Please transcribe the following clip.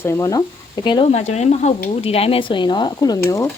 ဆိုရင်ပေါ့နော်။တကယ်လို့ margarine မဟုတ်ဘူးဒီတိုင်းပဲဆိုရင်တော့အခုလိုမျိုး။